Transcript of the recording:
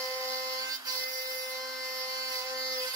(no speech)